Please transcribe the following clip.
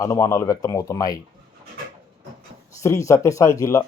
అనుమానాలు వ్యక్తమవుతున్నాయి. శ్రీ సత్యసాయి జిల్లా.